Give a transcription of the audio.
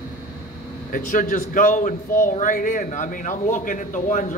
It should just go and fall right in. I mean, I'm looking at the ones